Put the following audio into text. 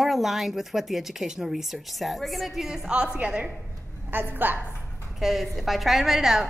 Aligned with what the educational research says. We're going to do this all together as a class, because if I try and write it out,